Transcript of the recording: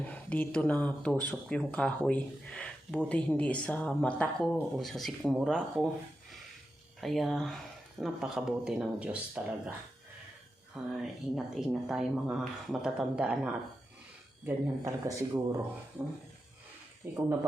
Dito na tusok yung kahoy. Buti hindi sa mata ko o sa sikmura ko. Kaya napakabuti ng Diyos talaga. Ingat-ingat tayo mga matatandaan na at ganyan talaga siguro. Eh, kung